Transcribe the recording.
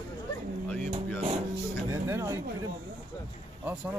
Ayıp ya. Neden ayıp gülüm? Al sana.